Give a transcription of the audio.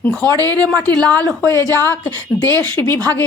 ঘরের মাটি লাল হয়ে যাক দেশ বিভাগে।